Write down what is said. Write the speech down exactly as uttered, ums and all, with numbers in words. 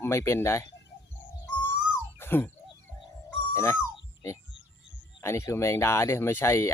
ไม่เป็นได้ เห็นไหมนี่ อันนี้คือแมงดาเด้ไม่ใช่